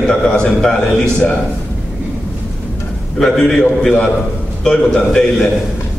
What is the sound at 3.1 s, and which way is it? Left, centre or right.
A man's voice, centre.